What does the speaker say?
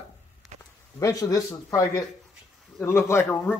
Eventually this is probably it'll look like a root.